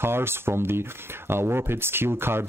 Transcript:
Cars from the Warped skill card.